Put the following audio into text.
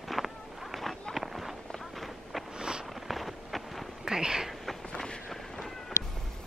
Okay.